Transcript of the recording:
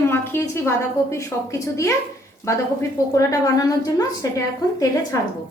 মাখিয়েছি বাঁধাকপি সব কিছু দিয়ে বাঁধাকপির পকোড়াটা বানানোর জন্য, সেটা এখন তেলে ছাড়বো।